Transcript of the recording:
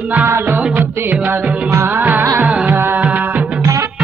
நாளும் புத்தி வருமா?